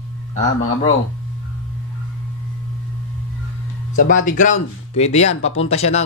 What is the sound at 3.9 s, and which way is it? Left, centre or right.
A man's voice, left.